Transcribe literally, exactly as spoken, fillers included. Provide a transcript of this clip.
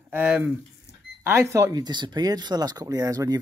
Um, I thought you disappeared for the last couple of years when you've